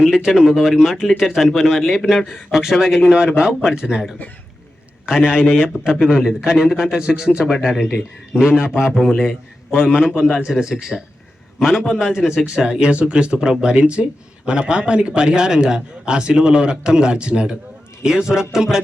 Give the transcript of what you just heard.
ఇచ్చాడు, మూగవారికి మాటలు ఇచ్చాడు, చనిపోయిన వారు లేపినాడు, పక్షవాయువు కలిగిన వారు బాగుపరిచినాడు. కానీ ఆయన ఏ తప్పిదం లేదు. కానీ ఎందుకంత శిక్షించబడ్డాడంటే నీ నా పాపములే మనం పొందాల్సిన శిక్ష, మనం పొందాల్సిన శిక్ష యేసుక్రీస్తు ప్రభు భరించి మన పాపానికి పరిహారంగా ఆ సిలువలో రక్తం గార్చినాడు. యేసు రక్తం.